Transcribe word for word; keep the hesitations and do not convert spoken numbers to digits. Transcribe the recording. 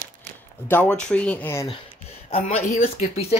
Dollar Tree, and I'm right here with Skippy. Say